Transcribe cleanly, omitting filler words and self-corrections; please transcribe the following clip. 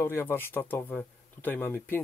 Warsztatowe. Tutaj mamy 5.